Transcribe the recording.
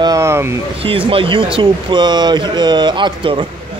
He is my YouTube actor.